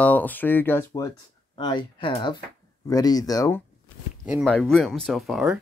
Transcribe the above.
I'll show you guys what I have ready though in my room so far.